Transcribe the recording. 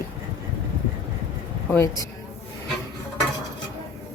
হয়েছে।